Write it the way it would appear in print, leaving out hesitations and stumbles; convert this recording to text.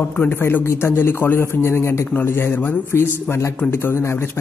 Top 25లో Geethanjali College of Engineering and Technology, Hyderabad, fees 1,20,000, average.